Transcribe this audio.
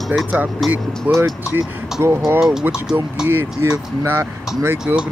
They top big the budget. Go hard, what you gon' get? If not, make up.